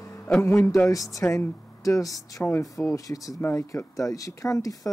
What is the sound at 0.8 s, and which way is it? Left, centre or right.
Speech, left.